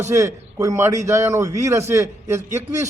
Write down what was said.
હશે, કોઈ માડી જાયાનો વીર હશે, એ 21.